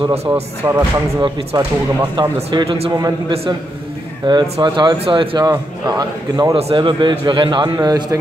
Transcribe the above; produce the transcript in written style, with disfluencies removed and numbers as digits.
So, dass wir aus zwei, drei Chancen wirklich zwei Tore gemacht haben. Das fehlt uns im Moment ein bisschen. Zweite Halbzeit, ja, genau dasselbe Bild. Wir rennen an. Ich denke,